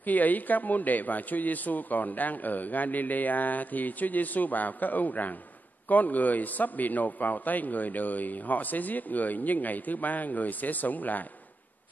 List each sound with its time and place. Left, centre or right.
0.0 s a man's voice: left